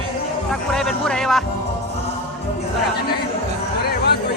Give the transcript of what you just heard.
จักผู้ใดเป็นผู้ใดวะ